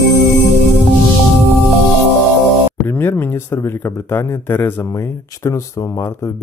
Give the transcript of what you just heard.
Премьер-министр Великобритании Тереза Мэй 14 марта в